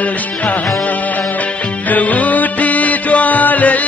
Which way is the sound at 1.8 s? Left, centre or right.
Left.